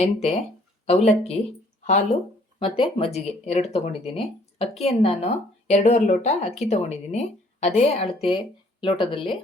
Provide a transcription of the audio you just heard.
ಮೆಂತೆ, ಅವಲಕ್ಕಿ, ಹಾಲು ಮತ್ತು ಮಜ್ಜಿಗೆ ಎರಡು ತೊಗೊಂಡಿದ್ದೀನಿ. ಅಕ್ಕಿಯನ್ನು ನಾನು 2.5 ಲೋಟ ಅಕ್ಕಿ ತೊಗೊಂಡಿದ್ದೀನಿ. ಅದೇ ಅಳತೆ ಲೋಟದಲ್ಲಿ.